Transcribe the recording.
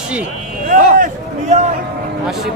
80। 80।